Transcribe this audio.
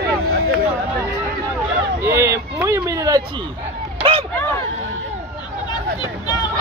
Muyimirira ki?